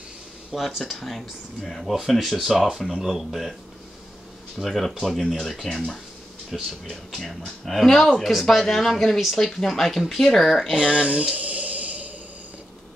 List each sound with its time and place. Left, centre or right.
0.5 s speech: centre
4.6 s speech: centre
10.8 s speech: centre
11.3 s a sound: right